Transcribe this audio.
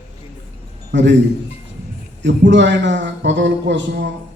మరి ఎప్పుడు ఆయన పదవుల కోసమో.